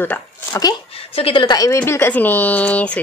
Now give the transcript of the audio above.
Tak? Okay. So kita letak airway bill kat sini. So,